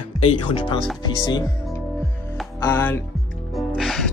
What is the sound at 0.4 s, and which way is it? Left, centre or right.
Speech, centre.